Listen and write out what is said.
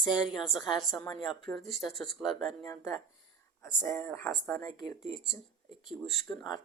Seher yazık her zaman yapıyordu. İşte çocuklar benim yanında Seher hastaneye girdiği için 2-3 gün artık.